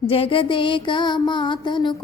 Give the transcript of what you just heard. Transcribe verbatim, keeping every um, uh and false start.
జగదేక మాతను.